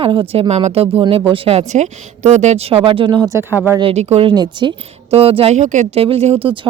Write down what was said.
আর হচ্ছে মামাতো বোনে বসে আছে। তো ওদের সবার জন্য হচ্ছে খাবার রেডি করে নিচ্ছি। তো যাই হোক, টেবিল যেহেতু